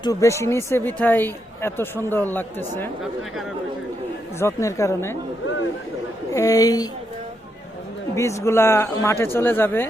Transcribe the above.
একটু বেশি নিচে বিথাই এত সুন্দর লাগতেছে যত্নের কারণে। এই বীজগুলা মাঠে চলে যাবে।